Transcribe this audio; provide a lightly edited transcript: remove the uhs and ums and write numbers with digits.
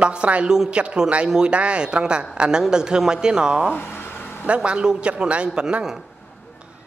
ដោះស្រាយលួងចិត្តខ្លួនឯងមួយដែរ ត្រង់ថាអានឹងដឹងធ្វើម៉េចទេណ ដឹងបានលួងចិត្តខ្លួនឯងប៉ុណ្ណឹង។